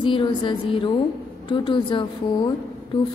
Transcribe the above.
0 za 0, 2 2 za 4, 2.